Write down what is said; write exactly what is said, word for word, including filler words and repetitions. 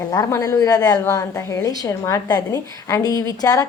ಎಲ್ಲರ ಮನೇಲೂ ಇರೋದೇ ಅಲ್ವಾ ಅಂತ ಹೇಳಿ ಶೇರ್ ಮಾಡ್ತಾ ಇದ್ದೀನಿ. ಆ್ಯಂಡ್ ಈ ವಿಚಾರ.